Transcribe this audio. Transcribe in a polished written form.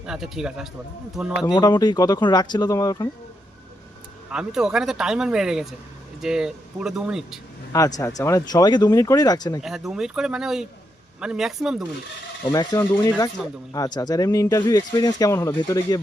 আচ্ছা ঠিক আছে, আসতে পারেন, ধন্যবাদ। তো মোটামুটি কতক্ষণ রাখছিল তোমার ওখানে? আমি তো ওখানে তো টাইমার মেরে রেখেছে যে পুরো 2 মিনিট। আচ্ছা আচ্ছা, মানে সবাইকে 2 মিনিট করেই রাখছে নাকি? হ্যাঁ, 2 মিনিট করে, মানে ওই মানে ম্যাক্সিমাম 2 মিনিট। ও, ম্যাক্সিমাম 2 মিনিট রাখছে। Maximum 2 minute. আচ্ছা আচ্ছা, আর এমনি ইন্টারভিউ এক্সপিরিয়েন্স কেমন হলো ভেতরে গিয়ে?